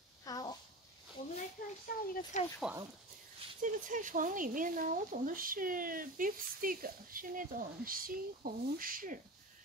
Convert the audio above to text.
好，我们来看下一个菜床。这个菜床里面呢，我种的是 beef steak，是那种西红柿。